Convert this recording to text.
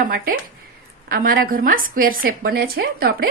માટે આ મારા ઘરમાં સ્ક્વેર શેપ બને છે, તો આપણે